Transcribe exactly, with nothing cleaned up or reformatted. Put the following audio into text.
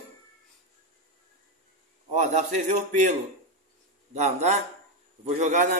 Ó, dá pra vocês verem o pelo. Dá, não dá? Eu vou jogar na